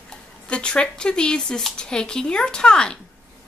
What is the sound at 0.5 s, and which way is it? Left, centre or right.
Speech, centre.